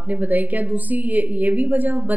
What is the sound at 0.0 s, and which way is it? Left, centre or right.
A woman's voice, right.